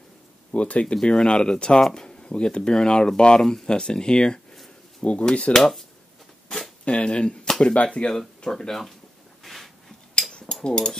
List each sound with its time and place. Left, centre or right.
0.5 s speech: left
5.5 s speech: centre
6.8 s speech: left
8.5 s speech: centre
9.4 s a sound: centre
10.4 s speech: centre